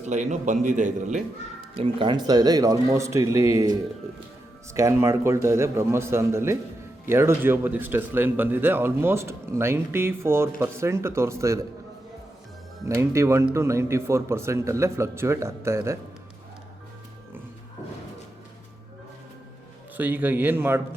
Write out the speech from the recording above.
Line ಬಂದಿದೆ. ಇದರಲ್ಲಿ ನಿಮ್ಗೆ ಕಾಣಿಸ್ತಾ ಇದೆ. ಇಲ್ಲಿ ಆಲ್ಮೋಸ್ಟ್ ಇಲ್ಲಿ ಸ್ಕ್ಯಾನ್ ಮಾಡ್ಕೊಳ್ತಾ ಇದೆ. ಬ್ರಹ್ಮಸ್ಥಾನದಲ್ಲಿ ಎರಡು geopathic stress line ಬಂದಿದೆ. ಆಲ್ಮೋಸ್ಟ್ 94% ತೋರಿಸ್ತಾ ಇದೆ. 91 to 94%ಅಲ್ಲೇ ಫ್ಲಕ್ಚುಯೇಟ್ ಆಗ್ತಾ ಇದೆ. ಸೊ ಈಗ ಏನು ಮಾಡ್ತೀವಿ?